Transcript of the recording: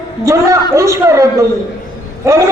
Junna Eshwar Reddy.